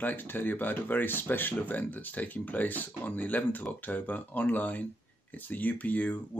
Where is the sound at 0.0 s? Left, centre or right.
Left.